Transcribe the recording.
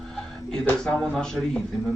І так само наш рід. І ми